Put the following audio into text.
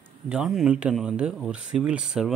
John Milton வந்து ஒரு civil servant.